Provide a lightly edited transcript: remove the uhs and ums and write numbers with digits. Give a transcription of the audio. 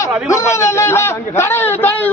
விருதுநகர் எல்லையில தடை.